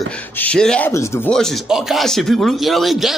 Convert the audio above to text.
Shit happens. Divorces, all kinds of shit. People, you know what I mean?